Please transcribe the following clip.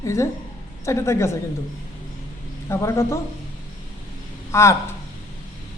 এই যে চারটে দাগ গেছে কিন্তু। তারপরে কত? 8।